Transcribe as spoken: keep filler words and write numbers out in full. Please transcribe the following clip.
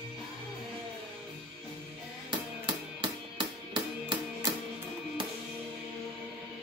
(no speech)